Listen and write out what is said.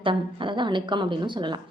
அதாவது அணுக்கம் அப்படின்னு சொல்லலாம்.